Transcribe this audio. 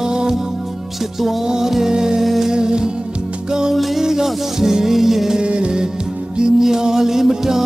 ဖြစ်သွားတယ်။ကောင်းလေးကဆင်းရဲတယ်ပညာလေးမတ